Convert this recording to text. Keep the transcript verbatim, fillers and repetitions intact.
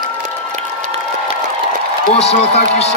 Warsaw, thank you so